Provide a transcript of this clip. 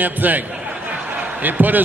Thing. He put his